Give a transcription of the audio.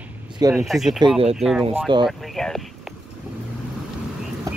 Just gotta anticipate that they won't start. Rodriguez.